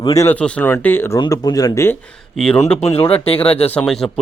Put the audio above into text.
వీడియోలో చూస్తున్నటువంటి రెండు పుంజులండి. ఈ రెండు పుంజులు కూడా టీకరాజాకి సంబంధించిన.